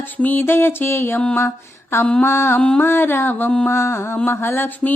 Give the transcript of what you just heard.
లక్ష్మీ దయచేయమ్మ, అమ్మ అమ్మ రావమ్మ మహాలక్ష్మి.